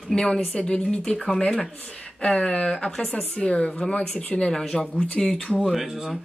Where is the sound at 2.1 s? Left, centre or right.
Centre.